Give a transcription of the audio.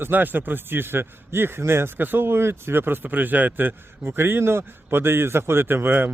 Значно простіше, їх не скасовують, ви просто приїжджаєте в Україну, заходите в